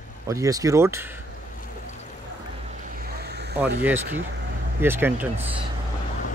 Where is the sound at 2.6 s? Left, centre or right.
Right.